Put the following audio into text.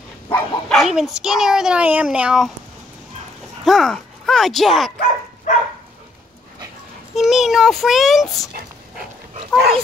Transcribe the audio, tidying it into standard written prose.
Even skinnier than I am now. Huh? Huh, Jack? You meeting all friends? All these